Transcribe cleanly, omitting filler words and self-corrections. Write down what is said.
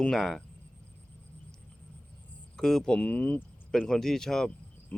ทุ่งนา คือผมเป็นคนที่ชอบ